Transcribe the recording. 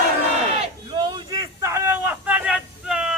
लहुजी साळवे वस्ताद यांचा.